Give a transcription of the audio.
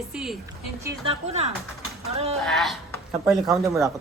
चीज दाखवू ना. अरे. पहिले खाऊन दे, मग दाखवतो.